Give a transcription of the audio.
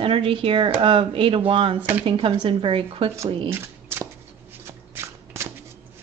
Energy here of Eight of Wands. Something comes in very quickly.